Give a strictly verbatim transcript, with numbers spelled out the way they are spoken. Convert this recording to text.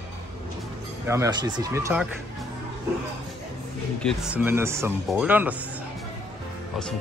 Wir haben ja schließlich Mittag. Hier geht es zumindest zum Bouldern. Das aus dem